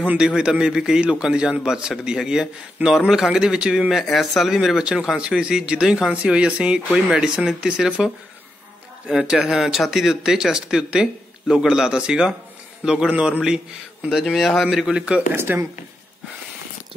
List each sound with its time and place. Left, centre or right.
0.2 s a man's voice: centre
3.9 s a man's voice: centre
9.1 s a man's voice: centre
13.1 s speech: right
14.2 s a man's voice: centre
15.3 s speech: right